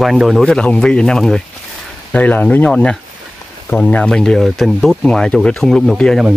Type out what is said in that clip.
Quanh đồi núi rất là hùng vĩ nha mọi người. Đây là núi Nhọn nha. Còn nhà mình thì ở tỉnh tút ngoài chỗ cái thung lũng đầu kia nha mọi người.